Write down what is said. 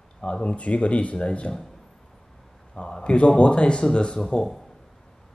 我们举一个例子来讲，比如说佛在世的时候。